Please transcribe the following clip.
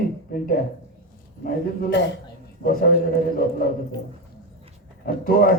पिंट्या माहिती ना तुला, गोसावीच्या घरी झोपला होता तो. आणि तो.